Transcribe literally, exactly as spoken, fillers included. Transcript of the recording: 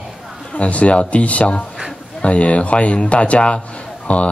但是要低消。那也欢迎大家啊。